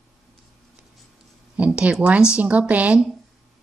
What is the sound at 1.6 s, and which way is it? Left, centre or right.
Speech, right.